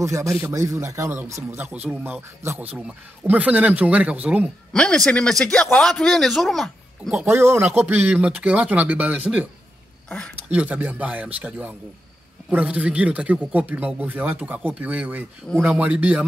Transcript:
Vya habari kama hivi unakaa unaanza kusema zako dhuluma, zako dhuluma. Umefanya naye mchongo gani kakudhulumu? Mimi si nimesikia kwa watu hii ni dhuluma. Kwa hiyo wewe unakopi matukio ya watu unabeba wewe, si ndio? Hiyo tabia mbaya mshikaji wangu. Kuna vitu vingine utakiwa kukopi maugomvi ya watu ukakopi wewe, unamharibia.